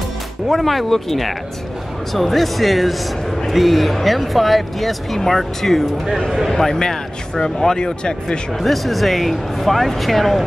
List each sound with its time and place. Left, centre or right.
0.5 s speech: centre; by 8.4 s left
8.5 s speech: centre